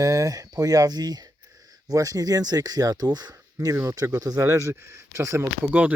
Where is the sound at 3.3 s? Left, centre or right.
Right.